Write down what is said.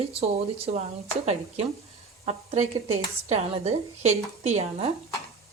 ചോദിച്ച് വാങ്ങിച്ച് കഴിക്കും. അത്രയ്ക്ക് ടേസ്റ്റാണിത്, ഹെൽത്തിയാണ്.